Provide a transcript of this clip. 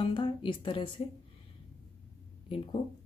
फंदा इस तरह से इनको।